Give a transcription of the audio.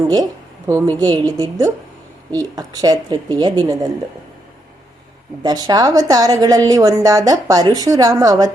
ಭೂಮಿಗೆ ಇಳಿದಿದ್ದು ಈ ಅಕ್ಷಯ ತೃತೀಯ ದಿನದಂದು. ದಶಾವತಾರಗಳಲ್ಲಿ ಒಂದಾದ ಪರಶುರಾಮ.